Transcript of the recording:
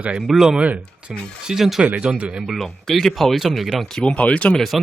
제가 엠블럼을 지금 시즌2의 레전드 엠블럼 끌기 파워 1.6이랑 기본 파워 1.1을.